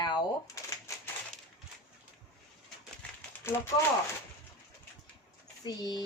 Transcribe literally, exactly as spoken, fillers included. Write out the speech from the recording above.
ยว แล้วก็ สี